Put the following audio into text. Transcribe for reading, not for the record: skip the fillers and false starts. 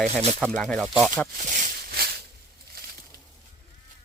ให้มันทำรังให้เราต่อครับ